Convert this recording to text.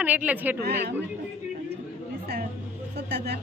ને એટલે છેટું લાગ્યું. સત્તાધાર.